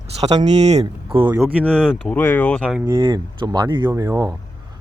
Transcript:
사장님, 그 여기는 도로예요, 사장님. 좀 많이 위험해요.